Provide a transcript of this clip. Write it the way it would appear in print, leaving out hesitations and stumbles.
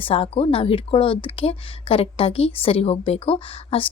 ಸಾಕು, ನಾವು ಹಿಡ್ಕೊಳ್ಳೋದಕ್ಕೆ ಕರೆಕ್ಟಾಗಿ ಸರಿ ಹೋಗಬೇಕು. ಅಷ್ಟು.